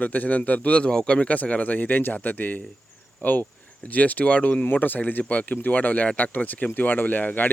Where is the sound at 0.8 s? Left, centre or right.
Centre.